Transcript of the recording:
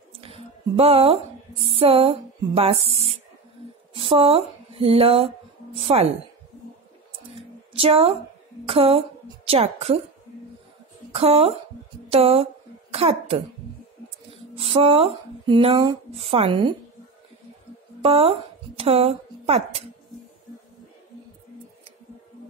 ब, स, बस, फ, ल, फल। च, ख, चख, ख, त, खत। फ, न, फन, प, थ, पथ।